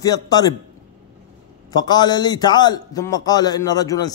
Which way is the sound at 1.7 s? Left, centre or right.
Centre.